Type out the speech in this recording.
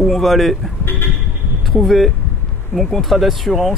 Où on va aller trouver mon contrat d'assurance.